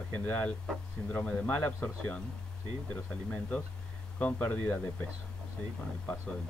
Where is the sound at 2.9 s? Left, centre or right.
Left.